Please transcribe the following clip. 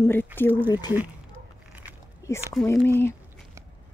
मृत्यु हुई थी इस कुएं में।